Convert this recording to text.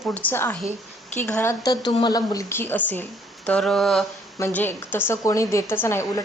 पुढचं आहे की घरात जर तुम्हाला मुलगी असेल तर म्हणजे तसं कोणी देतच नाही, उलट.